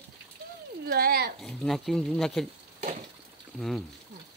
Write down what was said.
Nakhe, nakhe.